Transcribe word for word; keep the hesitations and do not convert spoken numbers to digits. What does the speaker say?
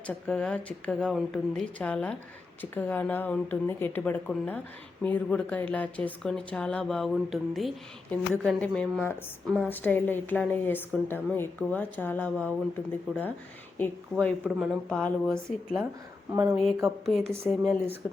చక్కగా చిక్కగా ఉంటుంది, చాలా చిక్కగానే ఉంటుంది, గట్టిపడకుండా. మీరు కూడా ఇలా చేసుకొని చాలా బాగుంటుంది. ఎందుకంటే మేము మా మా స్టైల్లో ఇట్లానే చేసుకుంటాము ఎక్కువ, చాలా బాగుంటుంది కూడా ఎక్కువ. ఇప్పుడు మనం పాలు పోసి ఇట్లా మనం ఏ కప్పు అయితే సేమియాలు తీసుకుంటామో.